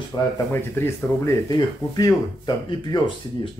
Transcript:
Про там эти 300 рублей. Ты их купил там и пьешь, сидишь.